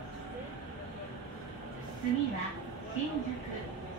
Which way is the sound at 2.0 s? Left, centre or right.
Right.